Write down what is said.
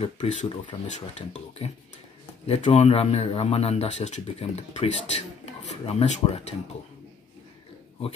The priesthood of Rameswara temple. Okay. Later on, Ramananda Shastri became the priest of Rameswara temple. Okay.